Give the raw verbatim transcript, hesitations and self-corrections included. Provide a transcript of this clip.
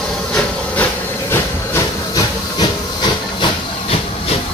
(no speech)